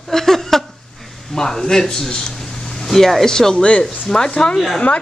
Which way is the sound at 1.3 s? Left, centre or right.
Centre.